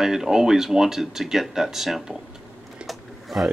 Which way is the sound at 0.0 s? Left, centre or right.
Centre.